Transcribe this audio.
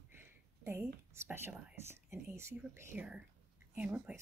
They specialize in AC repair and replacement.